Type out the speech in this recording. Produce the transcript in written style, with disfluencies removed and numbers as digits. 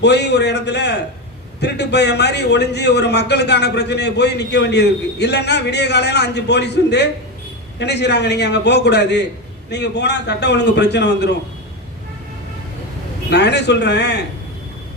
போய் ஒரு இடத்துல திருட்டு பையன் மாதிரி ஒளிஞ்சு ஒரு மக்களுக்கான பிரச்சனையை போய் நிற்க வேண்டியது இருக்குது. இல்லைன்னா விடிய காலையில 5 போலீஸ் வந்து என்ன செய்கிறாங்க, நீங்கள் அங்கே போகக்கூடாது, நீங்கள் போனால் சட்டம் ஒழுங்கு பிரச்சனை வந்துடும். நான் என்ன சொல்கிறேன்,